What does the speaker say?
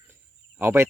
เอาไป